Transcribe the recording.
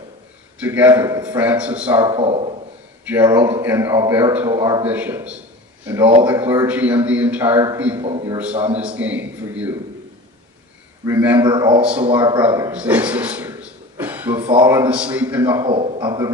Together with Francis our Pope, Gerald and Alberto our bishops, and all the clergy and the entire people your Son has gained for you. Remember also our brothers and sisters who have fallen asleep in the hope of the